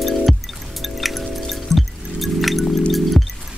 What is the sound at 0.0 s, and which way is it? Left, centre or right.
Music, centre.